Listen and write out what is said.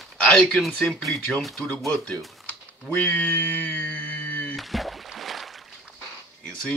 I can simply jump to the water. Whee! You see?